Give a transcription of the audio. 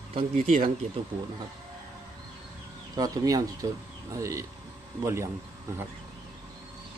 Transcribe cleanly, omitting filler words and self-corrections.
ทั้งวิธีสังเกตตัวผู้นะครับ ถ้าตัวเมียมันจะไอ้ บ่เหลียงนะครับ